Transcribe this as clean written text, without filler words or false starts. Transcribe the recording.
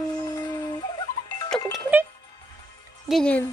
Dig in.